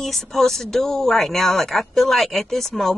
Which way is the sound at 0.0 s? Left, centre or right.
Centre.